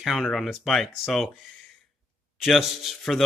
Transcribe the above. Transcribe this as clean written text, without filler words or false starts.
Encountered on this bike. So just for